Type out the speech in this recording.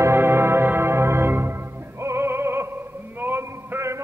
Oh, non.